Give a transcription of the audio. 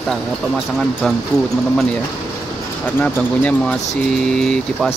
Tahap pemasangan bangku teman-teman ya. Karena bangkunya masih dipasang.